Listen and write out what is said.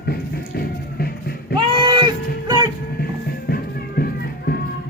Right!